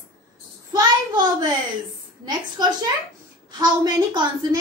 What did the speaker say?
5 vowels. Next question. How many consonants?